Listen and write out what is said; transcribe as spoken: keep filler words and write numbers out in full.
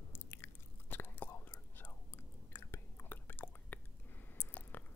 It's getting closer, so we gotta be, we gotta be quick.